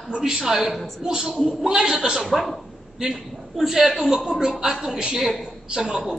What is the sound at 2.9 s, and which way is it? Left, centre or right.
Speech, centre.